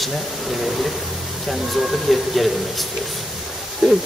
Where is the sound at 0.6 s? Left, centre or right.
Centre.